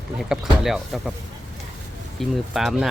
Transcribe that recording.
เฮ็ดกับข้าวแล้วนะครับ ฝีมือปามนา